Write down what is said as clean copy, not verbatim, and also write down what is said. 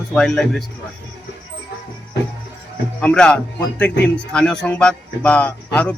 Wild life rescuer. আমরা প্রত্যেক দিন স্থানীয় সংবাদ বা আরও।